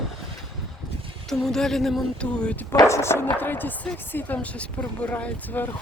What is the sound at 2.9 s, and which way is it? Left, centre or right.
Speech, left.